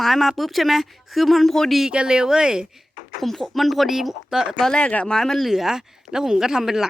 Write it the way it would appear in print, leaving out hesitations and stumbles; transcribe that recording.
ไม้มาปุ๊บใช่ไหมคือมันพอดีกันเลยเว้ย มันพอดีตอนแรกอะไม้มันเหลือ แล้วผมก็ทำเป็นหลัง